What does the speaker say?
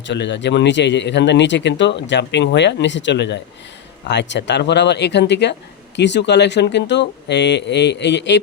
চলে যায়। যেমন নিচে এই যে এখান থেকে নিচে কিন্তু জাম্পিং হয়ে নিচে চলে যায়। আচ্ছা, তারপর আবার এখান থেকে কিছু কালেকশন কিন্তু এই এই।